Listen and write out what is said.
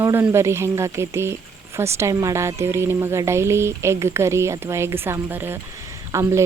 ನೋಡೋಣ ಬರ್ರಿ ಹೆಂಗೆ ಆಕೈತಿ. First time ಮಾಡಾತ್ತೀವ್ರಿ. ನಿಮಗೆ daily egg curry ಅಥವಾ ಎಗ್ ಸಾಂಬಾರು, ಆಮ್ಲೆಟ್.